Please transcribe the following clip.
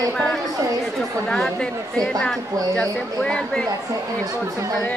Para ustedes chocolate, Nutella, ya se envuelve, se puede.